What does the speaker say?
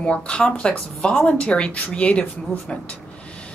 More complex voluntary creative movement.